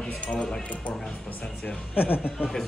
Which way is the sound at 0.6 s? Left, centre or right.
Left.